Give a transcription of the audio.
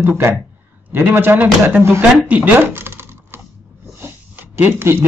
Tentukan. Jadi macam mana kita nak tentukan tip dia? Okey, tip.